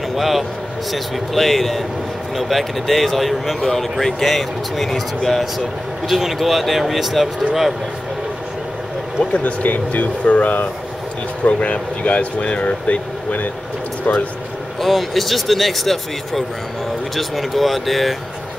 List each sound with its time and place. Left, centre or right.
0.1 s speech: centre
9.2 s speech: left
11.4 s speech: left
14.8 s speech: centre